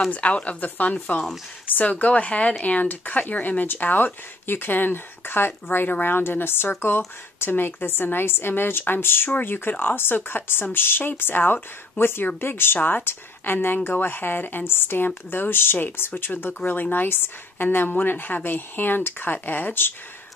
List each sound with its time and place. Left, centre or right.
0.1 s speech: left
17.6 s speech: left